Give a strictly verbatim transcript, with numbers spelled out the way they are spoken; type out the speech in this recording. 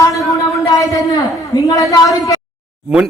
ഗുണമുണ്ടായതെന്ന് നിങ്ങളെല്ലാവരും. മുൻ.